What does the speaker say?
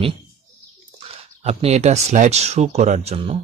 আপনি এটা slide show করার জন্য।